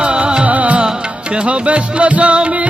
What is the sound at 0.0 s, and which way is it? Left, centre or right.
Music, right.